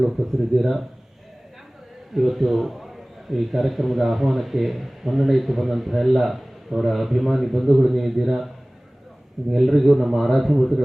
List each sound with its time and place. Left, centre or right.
0.0 s a man's voice: centre
2.1 s a man's voice: centre
9.5 s a man's voice: centre